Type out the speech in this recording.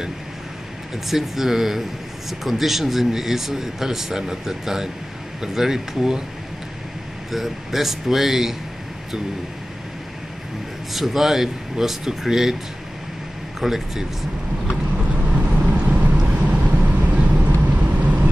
And since the conditions in Palestine at that time were very poor, the best way to survive was to create collectives.